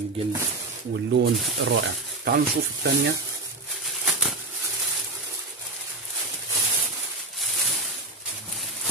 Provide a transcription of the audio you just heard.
الجلد واللون الرائع. تعالوا نشوف الثانية.